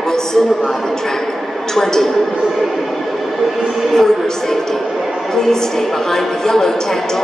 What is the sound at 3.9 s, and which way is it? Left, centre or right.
A woman's voice, centre.